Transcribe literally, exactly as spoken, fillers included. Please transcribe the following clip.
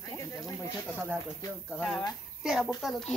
Santiago Paiseta sale esa cuestión, cabal. Tira por pelo.